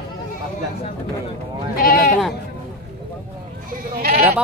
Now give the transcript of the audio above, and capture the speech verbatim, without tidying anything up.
Oke, tujuh belas setengah. Berapa?